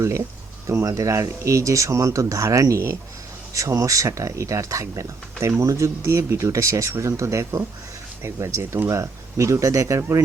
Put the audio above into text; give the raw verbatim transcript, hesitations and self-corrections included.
তোমাদের আর এই যে সমান্তর ধারা নিয়ে সমস্যাটা, এটা আর থাকবে না। তাই মনোযোগ দিয়ে ভিডিওটা শেষ পর্যন্ত দেখো, দেখবা যে তোমরা ভিডিওটা দেখার পরে।